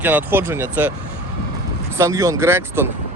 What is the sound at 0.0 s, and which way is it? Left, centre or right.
Speech, centre.